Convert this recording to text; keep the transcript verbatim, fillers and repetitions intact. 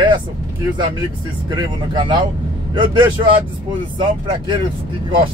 Peço que os amigos se inscrevam no canal. Eu deixo à disposição para aqueles que gostam.